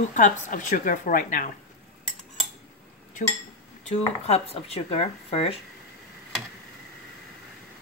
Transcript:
2 cups of sugar for right now. Two cups of sugar first.